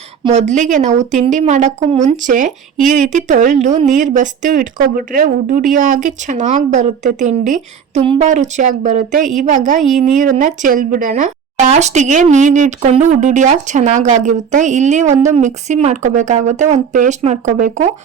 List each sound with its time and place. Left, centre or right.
0.3 s a woman's voice: right